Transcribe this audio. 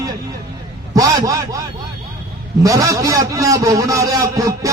पण नरक यातना भोगणाऱ्या कोट्या.